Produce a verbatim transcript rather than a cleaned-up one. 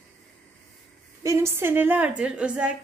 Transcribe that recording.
Benim senelerdir özellikle